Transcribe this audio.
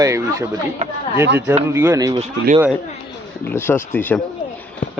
એવી છે બધી, જે જે જરૂરી હોય ને એ વસ્તુ લેવાય, એટલે સસ્તી છે.